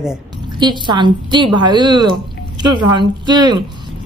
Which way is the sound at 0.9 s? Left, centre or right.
Centre.